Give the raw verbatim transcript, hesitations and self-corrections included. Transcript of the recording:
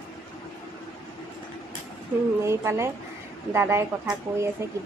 এইফালে দাদাই কথা কৈ আছে। কিবা।